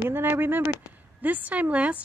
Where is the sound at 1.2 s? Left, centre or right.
Right.